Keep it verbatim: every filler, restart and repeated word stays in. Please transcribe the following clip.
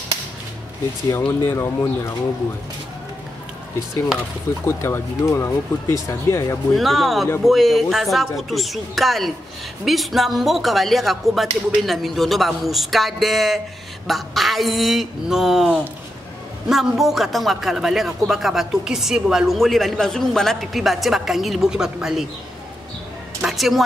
Neti yango nde naomonela yango boye, esengaka fufu ekota babiloko na yango mpo epesa bien ya boye. Non, boye aza kutu sukali. Biso na mboka baliaka koba te, bobenda mindondo, bamuscade, baai. Non, na mboka ntango ya kala baliaka kobaka, batokisi ye bo, balongoli ye, bandi bazwi mingi bana pipi, batie, bakangi liboki, bato bale batie mwa.